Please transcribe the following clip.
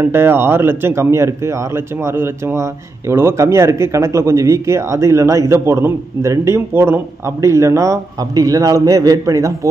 6 லட்சம் கம்மியாக இருக்குது. 6 லட்சமா 60 லட்சமா எவ்வளவோ கம்மியாக இருக்குது. கணக்கில் கொஞ்சம் வீக்கு. அது இல்லைனா இதை போடணும், இந்த ரெண்டையும் போடணும். அப்படி இல்லைனாலுமே வெயிட் பண்ணி தான்.